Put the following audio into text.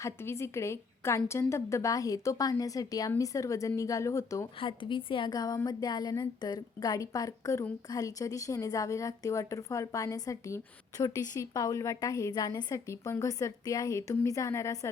हातवीज इकडे कांचन धबधबा आहे, तो पाहण्यासाठी आम्ही सर्वजण निघालो होतो. हातवीज या गावामध्ये आल्यानंतर गाडी पार्क करून खालच्या दिशेने जावे लागते वॉटरफॉल पाहण्यासाठी. छोटीशी पाऊलवाट आहे जाण्यासाठी, पण घसरती आहे. तुम्ही जाणार असाल.